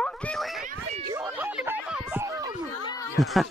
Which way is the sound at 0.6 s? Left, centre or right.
Right.